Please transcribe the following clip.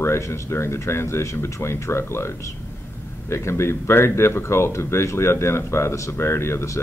Operations during the transition between truckloads. It can be very difficult to visually identify the severity of the